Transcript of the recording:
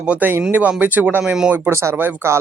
కాకపోతే ఇన్ని పంపించి కూడా మేము ఇప్పుడు సర్వైవ్.